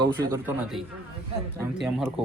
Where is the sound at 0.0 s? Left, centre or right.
Centre.